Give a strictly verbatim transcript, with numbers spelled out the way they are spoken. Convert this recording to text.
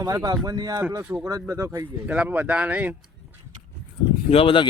અમારા ભાગમાં નહીં આ પેલો છોકરો જ બધો ખાઈ જાય. પેલા બધા નહીં, જો બધા.